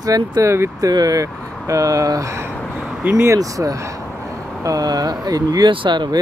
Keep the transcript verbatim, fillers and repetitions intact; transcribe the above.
Strength with Indians in U S are.